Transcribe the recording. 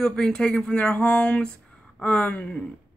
People being taken from their homes.